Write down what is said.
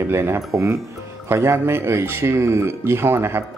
เลยนะครับ ผมขออนุญาตไม่เอ่ยชื่อยี่ห้อนะครับ